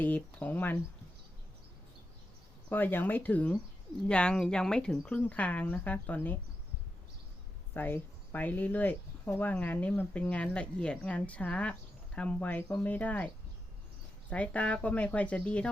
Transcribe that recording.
ตีบของมัน ก็ยังไม่ถึงครึ่งทางนะคะ ตอนนี้ ใส่ไปเรื่อยๆ เพราะว่างานนี้มันเป็นงานละเอียดงานช้าทำไวก็ไม่ได้ สายตาก็ไม่ค่อยจะดีเท่า